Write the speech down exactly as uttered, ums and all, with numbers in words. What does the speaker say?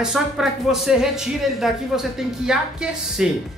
Só que para que você retire ele daqui, você tem que aquecer.